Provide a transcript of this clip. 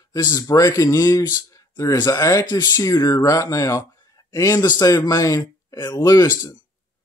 This is breaking news. There is an active shooter right now in the state of Maine at Lewiston.